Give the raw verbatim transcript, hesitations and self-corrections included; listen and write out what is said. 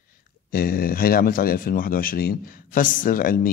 آه، هي عملت عليه ألفين وواحد وعشرين. فسر علميا.